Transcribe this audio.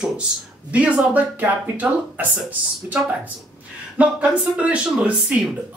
These are the capital assets which are taxable. Now, consideration received.